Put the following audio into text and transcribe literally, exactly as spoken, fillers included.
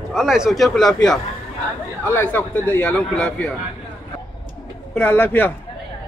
Allah ya sauke ku lafiya. Allah ya sa ku tada iyalanku lafiya. Kuna lafiya?